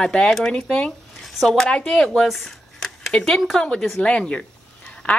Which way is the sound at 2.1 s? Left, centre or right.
Centre.